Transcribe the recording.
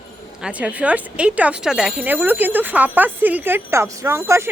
আচ্ছা ভিউয়ার্স, এই টপসটা দেখেন, এগুলো কিন্তু ফাপা সিল্কের টপস, রং কষের।